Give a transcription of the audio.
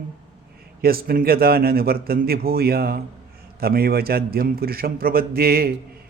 യസ്മിൻ ഗതാ ന നിവർത്തന്തി ഭൂയാ തമേവ ചാദ്യം പുരുഷം പ്രപദ്യേ.